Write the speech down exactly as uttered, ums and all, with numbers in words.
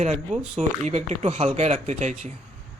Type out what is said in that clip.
রাখবো। সো এই ব্যাগটা একটু হালকায় রাখতে চাইছি।